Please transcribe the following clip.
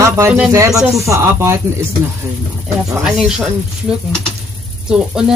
Weil die selber zu verarbeiten ist eine Höllenarbeit. Ja, vor allen Dingen schon pflücken. So, und